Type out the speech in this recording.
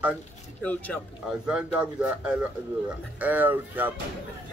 El Chapo. Asani ndakuita El Chapo.